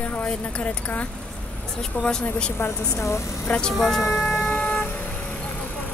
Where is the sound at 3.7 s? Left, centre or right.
Centre.